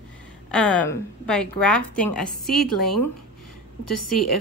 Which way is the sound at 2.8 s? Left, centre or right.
Left.